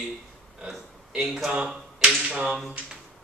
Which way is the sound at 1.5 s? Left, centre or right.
Centre.